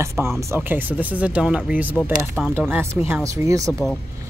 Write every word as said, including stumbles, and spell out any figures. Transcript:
Bath bombs. Okay, so this is a donut reusable bath bomb. Don't ask me how it's reusable.